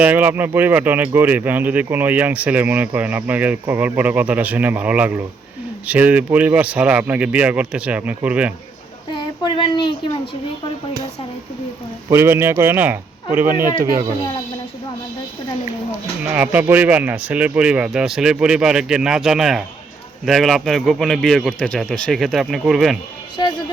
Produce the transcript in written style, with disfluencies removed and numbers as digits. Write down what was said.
দেখা গেলো আপনার পরিবারটা অনেক গরিব, এখন যদি কোনো ইয়াং ছেলে মনে করেন আপনাকে গল্পটা কথাটা শুনে ভালো লাগলো, সে যদি পরিবার ছাড়া আপনাকে বিয়ে করতে চায়, আপনি করবেন? তো পরিবার নিয়ে কি মানুষ বিয়ে করে? পরিবার ছাড়াই তো বিয়ে করে। পরিবার নিয়ে করে না? পরিবার নিয়ে তো বিয়ে করে। নেওয়া লাগবে না, শুধু আমার দায়িত্বটা নিলেই হবে। না, আপনার পরিবার না, ছেলের পরিবার। দেখা ছেলের পরিবারকে না জানায়া দেখা গেলো আপনার গোপনে বিয়ে করতে চায়, তো সেক্ষেত্রে আপনি করবেন? সে যদি